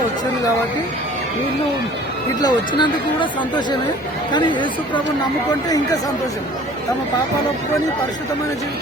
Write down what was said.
వచ్చారు కాబట్టి వీళ్ళు ఇట్లా వచ్చినందుకు కూడా సంతోషమే. కానీ యేసు ప్రభు నమ్ముకుంటే ఇంకా సంతోషం. తమ పాపాలు ఒప్పుకొని పరిశుద్ధమైన జీవితం.